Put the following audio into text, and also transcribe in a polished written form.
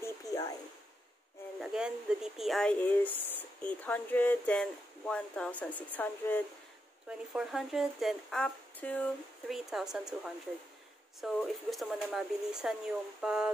DPI. And again, the DPI is 800, then 1,600, 2,400, then up to 3,200. So, if gusto mo na mabilisan yung pag